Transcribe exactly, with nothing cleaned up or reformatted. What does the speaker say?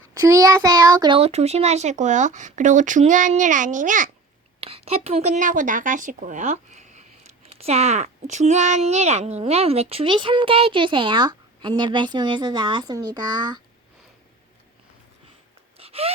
주의하세요. 그리고 조심하시고요. 그리고 중요한 일 아니면 태풍 끝나고 나가시고요. 자, 중요한 일 아니면 외출을 삼가해주세요. 안내발송에서 나왔습니다.